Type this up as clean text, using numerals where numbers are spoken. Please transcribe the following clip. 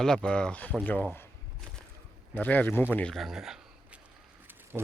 நல்லா இப்போ கொஞ்சம் நிறையா ரிமூவ் பண்ணியிருக்காங்க.